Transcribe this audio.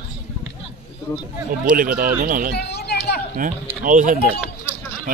बोलेको त आउँदैन होला नि, आउँछ नि त।